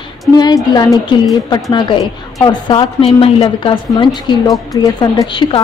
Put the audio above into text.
न्याय दिलाने के लिए पटना गए और साथ में महिला विकास मंच की लोकप्रिय संरक्षिका।